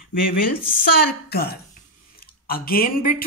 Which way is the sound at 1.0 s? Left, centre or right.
Left.